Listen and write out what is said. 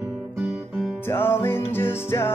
Darling, just